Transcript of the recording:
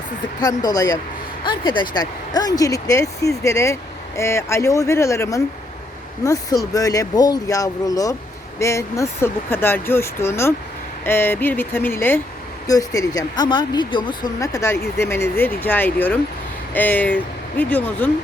Rahatsızlıktan dolayı. Arkadaşlar, öncelikle sizlere aloe veralarımın nasıl böyle bol yavrulu ve nasıl bu kadar coştuğunu bir vitamin ile göstereceğim. Ama videomu sonuna kadar izlemenizi rica ediyorum. Videomuzun